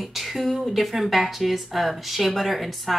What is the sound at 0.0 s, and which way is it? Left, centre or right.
A woman's voice, centre.